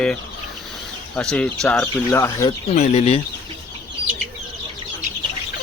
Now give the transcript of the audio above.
असे चार पिल्लं आहेत मेलेली.